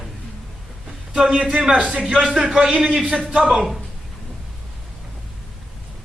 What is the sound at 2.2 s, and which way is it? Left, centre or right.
Speech, centre.